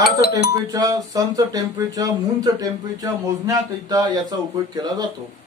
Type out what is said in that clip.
Temperature, सनचं temperature, मूनचं temperature मोजण्याकरिता याचा उपयोग केला जातो.